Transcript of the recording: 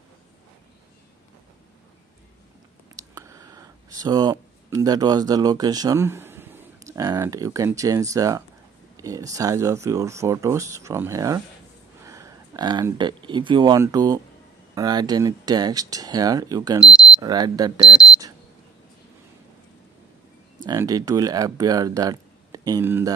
So that was the location, and you can change the size of your photos from here. And if you want to write any text here, you can write the text and it will appear that in the